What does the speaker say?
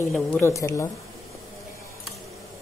ஊற வச்சிடலாம்.